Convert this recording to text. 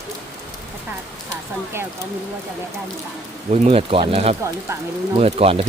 พระธาตุผาซ่อนแก้วก็ไม่รู้ว่าจะแวะได้หรือเปล่า อุ้ยมืดก่อนแล้วครับ จะมืดก่อนหรือเปล่าไม่รู้เนาะ มืดก่อนนะ